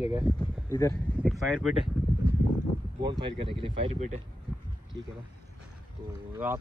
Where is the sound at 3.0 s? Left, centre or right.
Centre.